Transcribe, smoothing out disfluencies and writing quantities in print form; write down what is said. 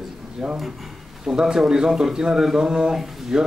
Ziua. Fundația Orizonturi Tinere, domnul Gheorghe.